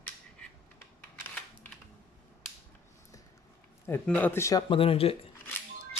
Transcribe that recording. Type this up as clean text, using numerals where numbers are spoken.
Evet, bunda atış yapmadan önce.